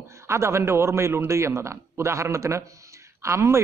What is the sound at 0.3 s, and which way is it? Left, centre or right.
A man's voice, right.